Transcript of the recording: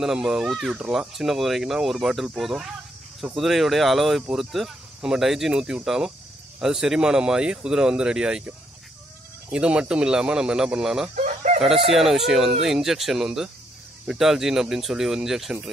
நம்ம ஊற்றி விட்டுறலாம். சின்ன குதிரைக்குன்னா ஒரு பாட்டில் போதும். ஸோ குதிரையுடைய அளவை பொறுத்து நம்ம டைஜின் ஊற்றி விட்டாலும் அது செரிமானமாகி குதிரை வந்து ரெடி ஆகிக்கும். இது மட்டும் இல்லாமல் நம்ம என்ன பண்ணலாம்னா, கடைசியான விஷயம் வந்து இன்ஜெக்ஷன் வந்து விட்டால்ஜின் அப்படின்னு சொல்லி ஒரு இன்ஜெக்ஷன்.